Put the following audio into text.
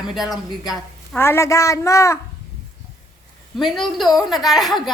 May dalang bigas. Alagaan mo. Minudo, nag-alaga.